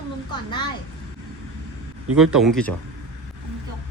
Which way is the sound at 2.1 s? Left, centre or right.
Centre.